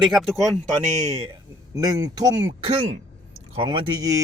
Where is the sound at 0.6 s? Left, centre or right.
Right.